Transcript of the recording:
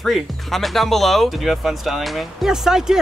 3. Comment down below. Did you have fun styling me? Yes, I did.